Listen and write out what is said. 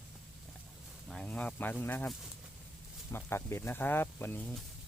หมายของเราหมายตรงนะครับ มาปักเบ็ดนะครับ วันนี้